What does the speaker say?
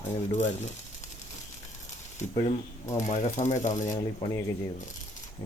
അങ്ങനെ ഇടുമായിരുന്നു. ഇപ്പോഴും മഴ സമയത്താണ് ഞങ്ങൾ ഈ പണിയൊക്കെ ചെയ്യുന്നത്.